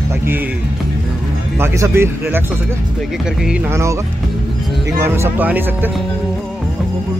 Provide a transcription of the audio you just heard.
ताकि बाकी सब भी रिलैक्स हो सके। तो एक एक करके ही नहाना होगा, एक बार में सब तो आ नहीं सकते।